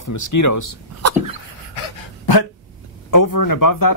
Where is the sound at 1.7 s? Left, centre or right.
Left.